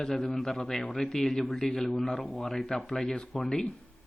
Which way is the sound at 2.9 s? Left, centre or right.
Left.